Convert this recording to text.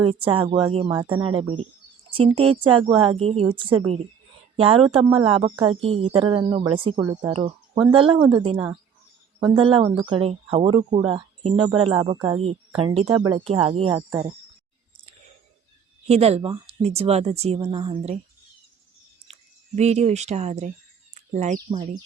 ಹೆಚ್ಚಾಗುವ ಹಾಗೆ ಮಾತನಾಡಬೇಡಿ, ಚಿಂತೆ ಹೆಚ್ಚಾಗುವ ಹಾಗೆ ಯೋಚಿಸಬೇಡಿ. ಯಾರು ತಮ್ಮ ಲಾಭಕ್ಕಾಗಿ ಇತರರನ್ನು ಬಳಸಿಕೊಳ್ಳುತ್ತಾರೋ ಒಂದಲ್ಲ ಒಂದು ದಿನ, ಒಂದಲ್ಲ ಒಂದು ಕಡೆ ಅವರು ಕೂಡ ಇನ್ನೊಬ್ಬರ ಲಾಭಕ್ಕಾಗಿ ಖಂಡಿತ ಬಳಕೆ ಆಗೇ ಆಗ್ತಾರೆ. ಇದಲ್ವಾ ನಿಜವಾದ ಜೀವನ ಅಂದರೆ? ವಿಡಿಯೋ ಇಷ್ಟ ಆದರೆ ಲೈಕ್ ಮಾಡಿ.